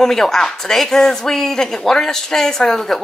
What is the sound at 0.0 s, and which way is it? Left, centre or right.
A woman's voice, centre.